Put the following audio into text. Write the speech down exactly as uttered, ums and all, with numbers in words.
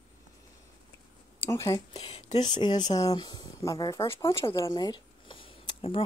Okay, this is uh, my very first poncho that I made. Number